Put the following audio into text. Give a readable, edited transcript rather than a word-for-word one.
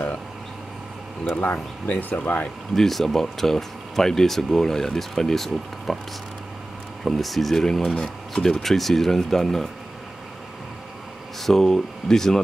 The lung, then survive. This is about 5 days ago lah, yeah, this 5 days old pups from the cesarean one lah. So there were 3 cesareans done lah. So this is not